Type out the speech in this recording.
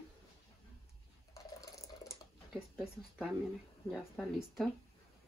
Qué espeso está, miren, ya está listo.